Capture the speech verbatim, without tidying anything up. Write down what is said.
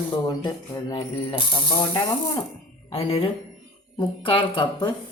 കൊണ്ട് ഒരു നല്ല സംഭവം ഉണ്ടാക്കാൻ പോകണം. അതിനൊരു മുക്കാൽ കപ്പ്.